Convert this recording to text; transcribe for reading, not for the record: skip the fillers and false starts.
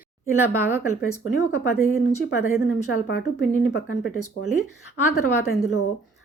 ఇలా బాగా కలిపేసుకొని ఒక 15 నుంచి 15 నిమిషాల పాటు పిండిని పక్కన పెట్టేసుకోవాలి. ఆ తర్వాత ఇందులో